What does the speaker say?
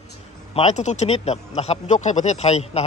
ไม้ทุกๆชนิดเนี่ยนะครับ ยกให้ประเทศไทยนะ